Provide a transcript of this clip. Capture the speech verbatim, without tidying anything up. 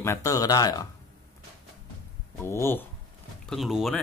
Matter ก็ได้เหรอ โอ้ เพิ่งรู้นะ